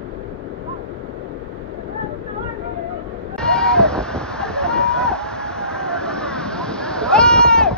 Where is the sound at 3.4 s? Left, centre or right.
Centre.